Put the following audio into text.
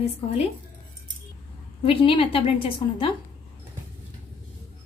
వేసుకోవాలి. వీటిని మెత్త బ్లెండ్ చేసుకుని వద్దాం.